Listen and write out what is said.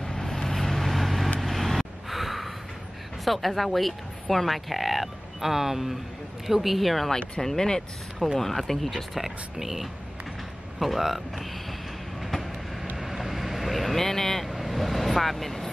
So as I wait for my cab, he'll be here in like 10 minutes. Hold on, I think he just texted me. Hold up. Wait a minute. 5 minutes.